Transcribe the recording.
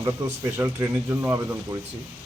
আমরা তো স্পেশাল ট্রেনের জন্য আবেদন করেছি।